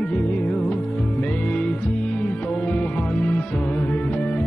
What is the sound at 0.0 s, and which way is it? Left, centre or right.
Music, centre.